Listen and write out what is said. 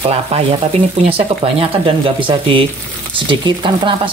Kelapa ya, tapi ini punya saya kebanyakan dan nggak bisa disedikitkan. Kenapa?